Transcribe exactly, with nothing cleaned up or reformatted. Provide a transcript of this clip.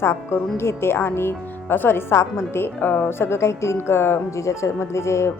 साफ करून घेते आणि सॉरी, साफ म्हणते, सगळं काही क्लीन क म्हणजे ज्याच्यामधले जे.